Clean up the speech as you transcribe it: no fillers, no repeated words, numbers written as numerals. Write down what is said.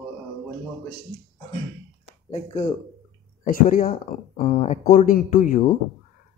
One more question. Like Aishwarya, according to you,